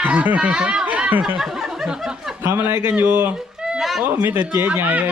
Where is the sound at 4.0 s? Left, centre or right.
Right.